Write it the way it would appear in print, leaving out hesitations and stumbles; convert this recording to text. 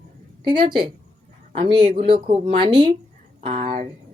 ঠিক আছে? আমি এগুলো খুব মানি। আর।